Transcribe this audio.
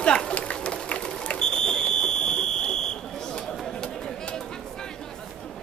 た。